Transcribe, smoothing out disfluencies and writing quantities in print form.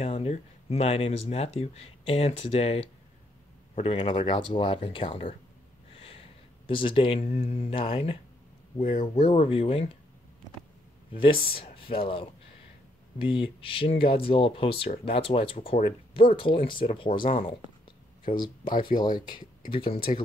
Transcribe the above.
Calendar. My name is Matthew, and today we're doing another Godzilla Advent Calendar. This is day 9, where we're reviewing this fellow, the Shin Godzilla poster. That's why it's recorded vertical instead of horizontal, because I feel like if you're going to take a